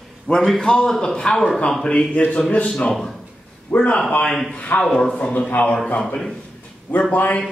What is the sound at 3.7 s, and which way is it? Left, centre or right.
Speech, left.